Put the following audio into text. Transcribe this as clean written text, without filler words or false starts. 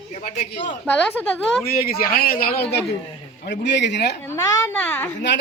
ভালো আছো দাদু? বুড়ি হয়ে গেছি। হ্যাঁ, দাদু, আমরা বুড়ি হয়ে গেছি না? না না। না।